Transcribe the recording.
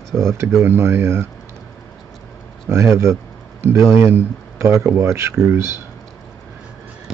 So I'll have to go in my, I have a billion pocket watch screws.